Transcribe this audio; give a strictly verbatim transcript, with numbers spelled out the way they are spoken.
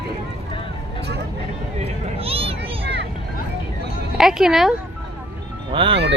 একই না? হ্যাঁ।